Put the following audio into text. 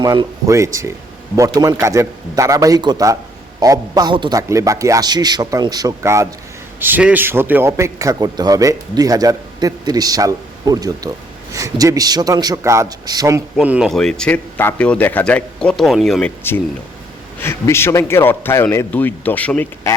হয়েছে। বর্তমান কাজের ধারাবাহিকতা অব্যাহত থাকলে বাকি 80% কাজ শেষ হতে অপেক্ষা করতে হবে 2033 সাল পর্যন্ত। যে 20% কাজ সম্পন্ন হয়েছে তাতেও দেখা যায় কত অনিয়মের চিহ্ন। বিশ্বব্যাংকের অর্থায়নে 2.1